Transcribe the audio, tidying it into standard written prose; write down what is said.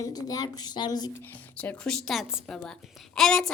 Diğer kuşlarımızı şöyle kuş tanıtma var. Evet.